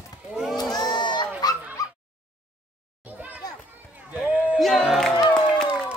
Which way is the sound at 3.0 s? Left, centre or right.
Right.